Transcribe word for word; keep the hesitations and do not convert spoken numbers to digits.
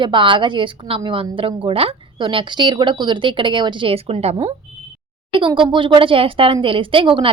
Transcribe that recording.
బాగా చేసుకున్నాం మేము అందరం కూడా. So next year కూడా కుదిరితే ఇక్కడికే వచ్చి చేసుకుంటాము. కుంకుమ పూజ కూడా చేస్తారని తెలిస్తే ఇంకొక.